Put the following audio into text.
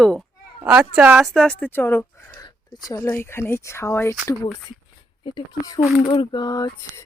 আচ্ছা আস্তে আস্তে চড়ো। তো চলো এখানে এই ছাওয়ায় একটু বসি। এটা কি সুন্দর গাছ।